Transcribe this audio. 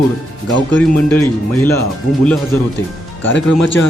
गावकरी मंडळी, महिला व मुलं हजर होते. कार्यक्रमाच्या.